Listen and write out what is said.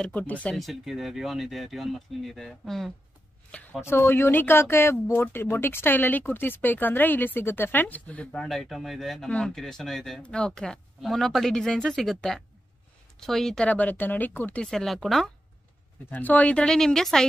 ಕುರ್ತೀಸ್ ಅಲ್ಲಿ. ಸಿಲ್ಕ್ ಇದೆ, ರಿಯಾನ್ ಇದೆ, ರಿಯಾನ್ ಮಸ್ಲಿನ್ ಇದೆ. ಸೊ ಯೂನಿಕ್ ಆಗಿ ಬೋಟಿಕ್ ಸ್ಟೈಲ್ ಅಲ್ಲಿ ಕುರ್ತೀಸ್ ಬೇಕಂದ್ರೆ ಇಲ್ಲಿ ಸಿಗುತ್ತೆ friends. Brand item ಇದೆ, ನಮ್ಮ ಓನ್ ಕ್ರಿಯೇಷನ್ ಇದೆ. ಓಕೆ, ಮೊನೋಪಲಿ ಡಿಸೈನ್ಸ್ ಸಿಗುತ್ತೆ. ಸೊ ಈ ತರ ಬರುತ್ತೆ ನೋಡಿ ಕುರ್ತೀಸ್ ಎಲ್ಲ ಕೂಡ. ಸೊ ಇದರಲ್ಲಿ ನಿಮ್ಗೆ ಸೈಜ್.